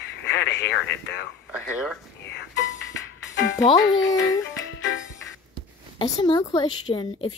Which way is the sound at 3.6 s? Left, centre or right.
Centre.